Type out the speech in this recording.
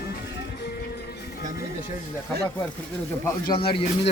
Kendini deşeriz de. Kabak var 40 lira diyor. Patlıcanlar 20 lira.